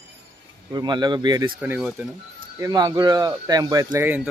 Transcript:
ఇప్పుడు మళ్ళీ ఒక బియర్ తీసుకొని పోతున్నాం. ఇక మాకు కూడా టైం పోయట్లేక ఎంతో.